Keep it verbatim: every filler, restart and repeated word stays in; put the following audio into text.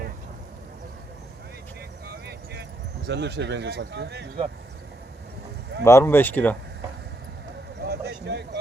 Güzel de bir şeye benziyor sanki. Güzel. Var mı beş kilo?